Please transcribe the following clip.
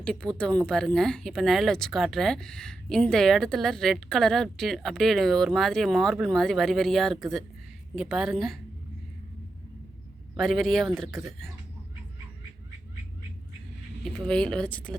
பூத்தவங்க பாருங்கள். இப்போ நிழல்ல வச்சு காட்டுறேன். இந்த இடத்துல ரெட் கலராக அப்படியே ஒரு மாதிரி மார்பிள் மாதிரி வரி வரியாக இருக்குது. இங்கே பாருங்கள், வரி வரியாக வந்திருக்குது. இப்போ வெயில் வெளிச்சத்தில்.